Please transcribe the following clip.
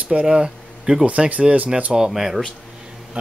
But Google thinks it is, and that's all that matters.